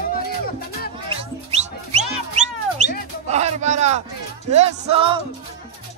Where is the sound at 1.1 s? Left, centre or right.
Centre.